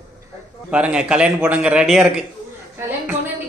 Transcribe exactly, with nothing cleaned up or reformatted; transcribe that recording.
பாருங்க, கல்யாணம் பொண்ணுங்க ரெடியாக இருக்கு. கல்யாணம் பொண்ணு.